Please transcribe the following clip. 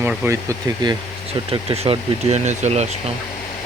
আমার ফরিদপুর থেকে ছোট্ট একটা শর্ট ভিডিও নিয়ে চলে আসলাম।